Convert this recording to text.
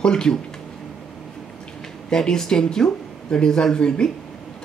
Whole cube, that is 10 cube. The result will be